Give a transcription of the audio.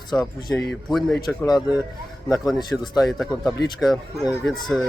Później płynnej czekolady. Na koniec się dostaje taką tabliczkę, więc.